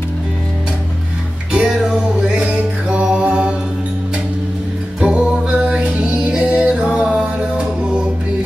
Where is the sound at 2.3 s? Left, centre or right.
Right.